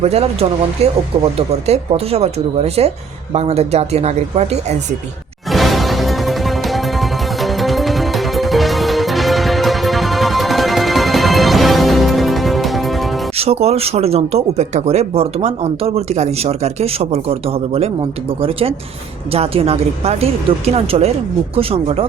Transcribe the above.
উপজেলার জনগণকে ঐক্যবদ্ধ করতে পথসভা শুরু করেছে বাংলাদেশ জাতীয় নাগরিক পার্টি এনসিপি। সকল ষড়যন্ত্র উপেক্ষা করে বর্তমান অন্তর্বর্তীকালীন সরকারকে সফল করতে হবে বলে মন্তব্য করেছেন জাতীয় নাগরিক পার্টির দক্ষিণাঞ্চলের মুখ্য সংগঠক।